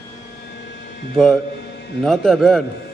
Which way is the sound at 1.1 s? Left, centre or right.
Centre.